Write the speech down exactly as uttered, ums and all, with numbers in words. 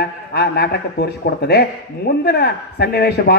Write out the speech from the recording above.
ಆ ನಾಟಕ ತೋರಿಸಿಕೊಡ್ತದೆ. ಮುಂದಿನ ಸನ್ನಿವೇಶ ಬಹಳ.